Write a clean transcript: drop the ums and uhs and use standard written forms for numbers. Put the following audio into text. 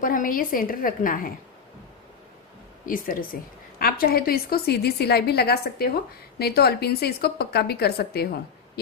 पर हमें ये सेंटर रखना है इस तरह से। आप चाहे तो इसको सीधी सिलाई भी लगा सकते हो, नहीं तो अल्पिन से इसको पक्का भी कर सकते हो।